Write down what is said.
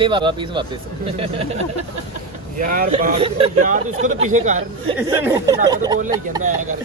वापिस वापिस। यार बाप यार, उसको तो पीछे कर, तो बोल ही कहता है।